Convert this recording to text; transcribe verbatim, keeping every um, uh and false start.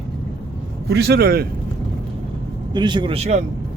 구리스를 이런 식으로 시간.